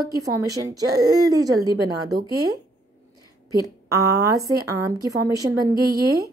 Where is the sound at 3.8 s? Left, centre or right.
Centre.